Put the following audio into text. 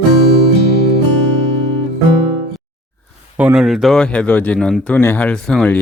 오늘도 해돋이는 두뇌 활성을